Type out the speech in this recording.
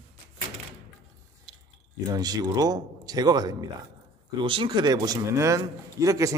이런 식으로 제거가 됩니다. 그리고 싱크대 보시면은 이렇게.